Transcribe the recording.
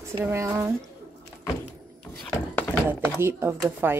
Mix it around and let the heat of the fire.